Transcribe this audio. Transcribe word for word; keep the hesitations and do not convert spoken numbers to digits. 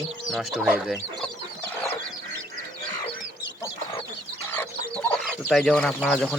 নষ্ট হয়ে যায়। তো তাই যখন আপনারা যখন।